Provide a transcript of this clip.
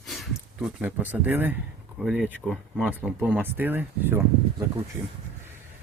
Тут ми посадили, колечко маслом помастили, все, закручуємо.